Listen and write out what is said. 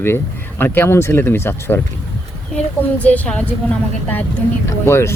মানে কেমন ছেলে তুমি চাচ্ছ আর কি? এরকম যে সারা জীবন আমাকে দায়িত্ব নিব। বয়স?